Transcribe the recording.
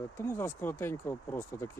Тому зараз коротенько, просто такий.